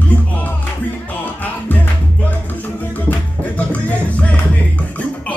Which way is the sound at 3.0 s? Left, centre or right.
Centre.